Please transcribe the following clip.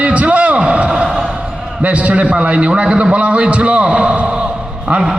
ছিল, দেশ ছেড়ে পালায়নি। ওনাকে তো বলা হয়েছিল। আর।